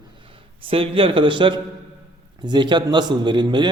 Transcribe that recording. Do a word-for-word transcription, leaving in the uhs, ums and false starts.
Sevgili arkadaşlar, zekat nasıl verilmeli?